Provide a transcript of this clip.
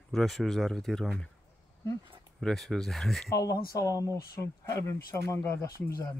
Ürək sözləri deyir Ramin. Hı? Ürək sözləri. Allahın salamı olsun hər bir müsəlman qardaşımız üzərinə.